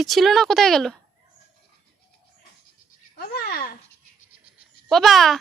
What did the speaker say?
ছিল না, কোথায় গেল? বাবা।